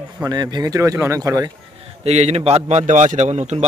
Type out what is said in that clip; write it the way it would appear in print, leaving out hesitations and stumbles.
মানে ভেঙে চলে গেছিলো অনেক ঘর বাড়ি, এই জন্য বাঁধ বাঁধ দেওয়া আছে। দেখো নতুন।